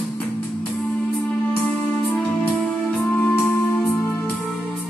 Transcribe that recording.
(no speech)